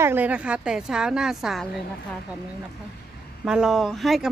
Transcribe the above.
กเลยนะคะ แต่เช้าหน้าศาลเลยนะคะ ตอนนี้นะคะ มารอให้กำ